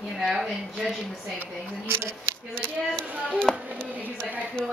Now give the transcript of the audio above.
You know, and judging the same things. And he's like, yes, it's not a perfect movie. He's like, I feel